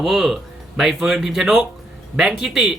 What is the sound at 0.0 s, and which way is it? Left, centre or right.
Speech, centre.